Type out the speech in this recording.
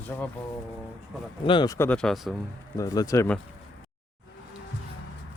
Drzewa, bo szkoda. No, szkoda czasu. No, lecimy.